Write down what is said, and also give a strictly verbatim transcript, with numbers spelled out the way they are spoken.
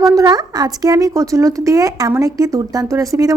বন্ধুরা, আজকে আমি কচুরলতি দিয়ে এমন একটি দুর্দান্ত রেসিপি।